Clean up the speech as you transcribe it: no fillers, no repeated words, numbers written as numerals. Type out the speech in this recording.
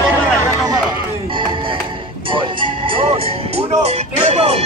2, 1, tiempo.